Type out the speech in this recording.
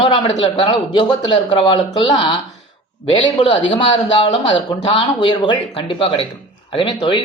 11ஆம் இடத்துல இருக்கிறதுனால உத்தியோகத்தில் இருக்கிறவாளுக்கெல்லாம் வேலை பளு அதிகமாக இருந்தாலும் அதற்குண்டான உயர்வுகள் கண்டிப்பாக கிடைக்கும். அதேமாதிரி தொழில்.